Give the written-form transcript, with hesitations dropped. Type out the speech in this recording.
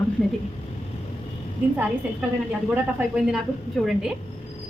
ఇది దీని sari self colour అండి. అది కూడా టఫ్ అయిపోయింది నాకు చూడండి.